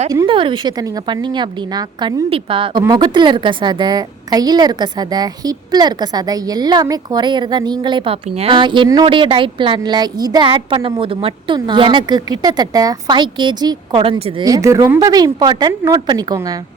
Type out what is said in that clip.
இந்த ஒரு விஷயத்த நீங்கள் பண்ணீங்க அப்படின்னா கண்டிப்பாக முகத்தில் இருக்க சதை, கையில் இருக்க சதை, ஹிப்பில் இருக்க சதை எல்லாமே குறையிறதா நீங்களே பார்ப்பீங்க. என்னுடைய டயட் பிளான்ல இதை ஆட் பண்ணும் போது மட்டும்தான் எனக்கு கிட்டத்தட்ட 5 kg குறைஞ்சுது. இது ரொம்பவே இம்பார்ட்டன்ட், நோட் பண்ணிக்கோங்க.